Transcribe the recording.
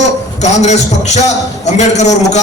ಕಾಂಗ್ರೆಸ್ ಪಕ್ಷ ಅಂಬೇಡ್ಕರ್ ಅವ್ರ ಮುಖ.